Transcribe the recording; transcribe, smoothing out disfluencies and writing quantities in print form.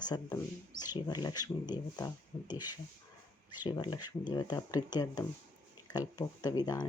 శ్రీ వరలక్ష్మీ దేవత ఉద్దేశ్య శ్రీ వరలక్ష్మీ దేవత ప్రీత్యర్థం కల్పోక్త విధాన.